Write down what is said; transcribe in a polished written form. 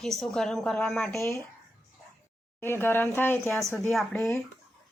મૂકીશું ગરમ કરવા માટે. તેલ ગરમ થાય ત્યાં સુધી આપણે.